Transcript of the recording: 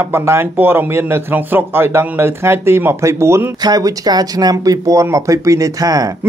បណ្ដាញព័ត៌មាននៅក្នុងស្រុកឲ្យដឹងនៅថ្ងៃទី24ខែវិច្ឆិកាឆ្នាំ2022នេះថា។